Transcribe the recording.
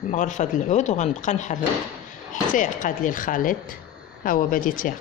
مغرفه العود وغنبقى نحرك حتى يعقد لي الخليط. ها هو بادي.